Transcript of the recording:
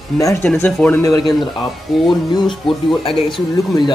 Next generation Ford Endeavour के अंदर आपको न्यू स्पोर्टी और एग्रेसिव लुक मिल।